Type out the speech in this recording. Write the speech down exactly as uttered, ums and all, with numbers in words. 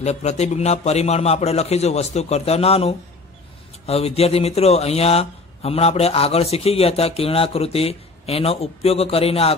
એટલે પ્રતિબિંબના પરિમાણમાં આપણે લખીશું વસ્તુ કરતાં નાનું. હવે વિદ્યાર્થી મિત્રો, અહીંયા હમણાં આપણે આગળ શીખી ગયા હતા કિરણાકૃતિ, એનો ઉપયોગ કરીને.